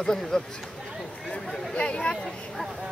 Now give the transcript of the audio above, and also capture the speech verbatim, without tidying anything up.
Yeah, you have to.